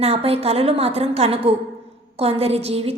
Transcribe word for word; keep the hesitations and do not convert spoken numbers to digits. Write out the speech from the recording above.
నాపై కలలు మాత్రం కనకు. కొందరి జీవితం.